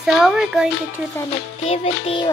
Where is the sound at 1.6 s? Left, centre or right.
Left.